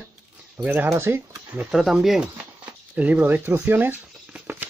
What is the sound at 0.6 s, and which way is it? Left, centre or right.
Speech, right.